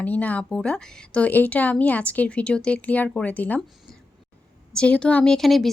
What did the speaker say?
না আপুরা। তো এইটা আমি আজকের ভিডিওতে ক্লিয়ার করে দিলাম। যেহেতু আমি এখানে।